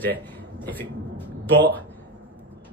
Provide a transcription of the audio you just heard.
But.